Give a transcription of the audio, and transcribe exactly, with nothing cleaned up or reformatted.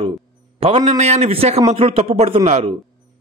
పవన్ నిర్ణయాన్ని విశాఖ మంత్రులు తప్పుపడుతున్నారు.